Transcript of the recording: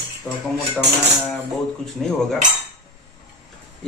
तो कमोड़ता में बहुत कुछ नहीं होगा।